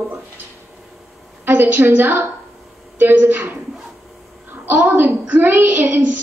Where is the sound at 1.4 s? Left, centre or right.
Right.